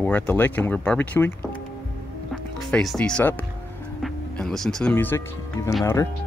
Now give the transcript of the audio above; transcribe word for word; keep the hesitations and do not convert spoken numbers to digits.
We're at the lake and we're barbecuing. Face these up and listen to the music even louder.